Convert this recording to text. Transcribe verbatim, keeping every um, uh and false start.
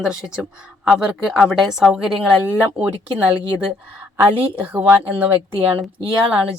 സന്ദർശിച്ചു. അവർക്ക് അവിടെ സൗകര്യങ്ങളെല്ലാം ഒരുക്കി നൽകിയത് അലി ഇഹ്വാൻ എന്ന വ്യക്തിയാണ്. ഇയാളാണ്.